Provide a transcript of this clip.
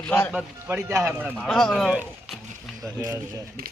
પડી જાય હમણાં. હા.